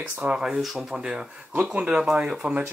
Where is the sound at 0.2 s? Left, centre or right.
Right.